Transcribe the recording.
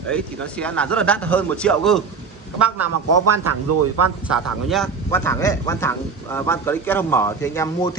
Đấy thì nó sẽ là rất là đắt, hơn 1 triệu cơ. Các bác nào mà có van thẳng rồi, van xả thẳng rồi nhá, van thẳng ấy, van thẳng, van click kết hợp mở thì anh em mua.